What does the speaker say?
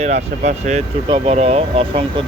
এর আশেপাশে ছোট বড় অসংখ্য।